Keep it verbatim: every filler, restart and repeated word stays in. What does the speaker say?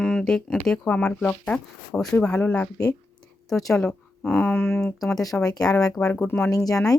দেখো আমার ব্লগটা, অবশ্যই ভালো লাগবে। তো চলো, তোমাদের সবাইকে আরও একবার গুড মর্নিং জানাই।